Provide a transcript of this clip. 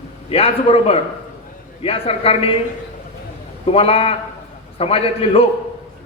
याचबरोबर या सरकारने तुम्हाला समाजातले लोक.